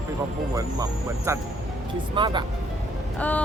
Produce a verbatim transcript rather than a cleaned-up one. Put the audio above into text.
มีความปูเหมือนแบบเหมือนจัดคริสต์มาสอ่ะ เออ